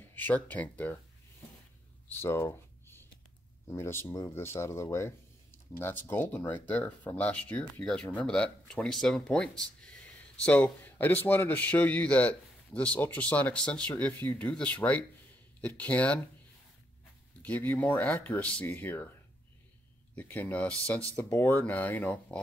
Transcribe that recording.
Shark Tank there. So let me just move this out of the way. And that's golden right there from last year, if you guys remember that, 27 points. So I just wanted to show you that this ultrasonic sensor, if you do this right, it can give you more accuracy here. You can sense the board. Now, you know, all